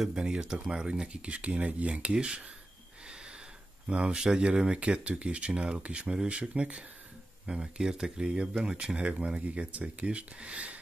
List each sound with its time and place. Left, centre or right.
0.1 s speech: centre
3.8 s speech: right